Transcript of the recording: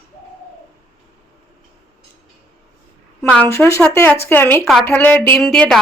মাংসের সাথে আজকে আমি কাঁঠালের ডিম দিয়ে ডাল।